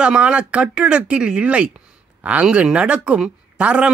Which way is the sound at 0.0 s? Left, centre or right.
Right.